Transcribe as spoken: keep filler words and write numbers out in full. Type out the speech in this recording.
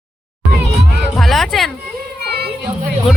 ভালো আছেন?